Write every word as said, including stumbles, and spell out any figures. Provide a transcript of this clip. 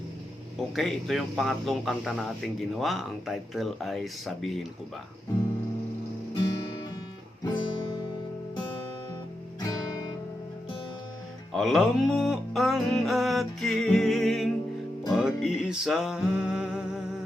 Okay, ito yung pangatlong kanta na ating ginawa. Ang title ay Sabihin Ko Ba. Alam mo ang aking pag-iisa.